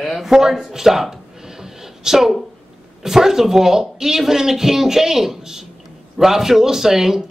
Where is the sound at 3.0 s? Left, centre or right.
Centre.